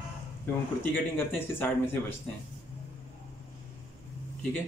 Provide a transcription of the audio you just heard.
जब हम कुर्ती कटिंग करते हैं इसके साइड में से बचते हैं, ठीक है।